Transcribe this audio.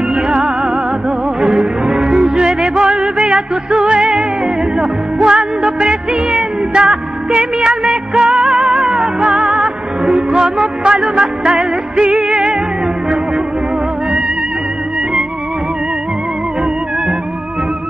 Yo he de volver a tu suelo cuando presienta que mi alma escapa como paloma hasta el cielo.